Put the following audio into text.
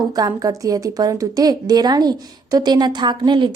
કામ કરતી હતી, પરંતુ તે દેરાણી તો તેના થાકને લીધે.